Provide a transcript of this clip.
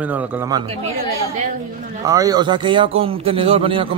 Con la mano. Que mire de los dedos y uno le Ay, o sea que ya con tenedor venía a comer.